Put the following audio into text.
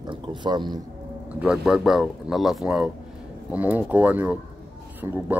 And confirm ni. Àdúrà gbàgbà o, ọ̀nà àlà fún wa o. Mọ̀mọ́ wọn kọ́ wa ní o fún gbogbo.